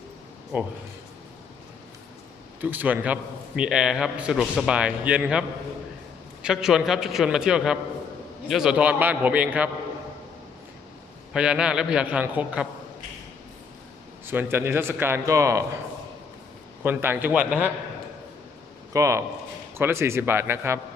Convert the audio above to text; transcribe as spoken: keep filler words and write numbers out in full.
โอ้ ทุกส่วนครับ มีแอร์ครับ สะดวกสบายเย็นครับ ชักชวนครับ ชักชวนมาเที่ยวครับยโสธรบ้านผมเองครับ พญานาคและพญาคางคกครับ ส่วนจัดนิทรรศการก็ คนต่างจังหวัดนะฮะ ก็คนละ สี่สิบ บาทนะครับ